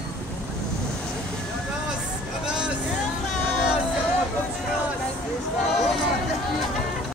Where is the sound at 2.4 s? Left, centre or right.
Centre.